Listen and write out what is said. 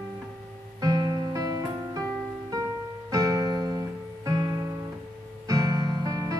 (no speech)